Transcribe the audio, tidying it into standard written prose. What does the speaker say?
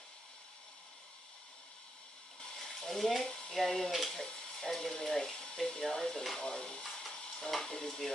One year, you gotta give me like $50 of ones. So I could just be.